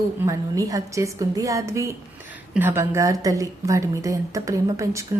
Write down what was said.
మనుని హక్ చేసుకుంది ఆద్వి. నా బంగారు తల్లి, వాడి మీద ఎంత ప్రేమ పెంచుకున్నా.